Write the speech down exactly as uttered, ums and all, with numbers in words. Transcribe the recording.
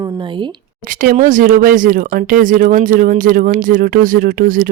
ఉన్నాయి. Next ఏమో zero by zero అంటే zero one zero one zero one zero two zero two zero.